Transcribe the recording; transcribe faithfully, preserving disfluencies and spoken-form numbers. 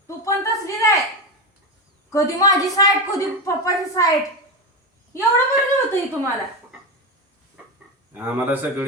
तू पण तसली नाही, कधी माझी साईड, कधी पप्पाची साईड. एवढं बरं होतं तुम्हाला. आम्हाला सगळे.